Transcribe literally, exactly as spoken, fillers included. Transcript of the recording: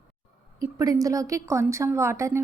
ఇప్పుడు ఇందులోకి కొంచెం వాటర్ని.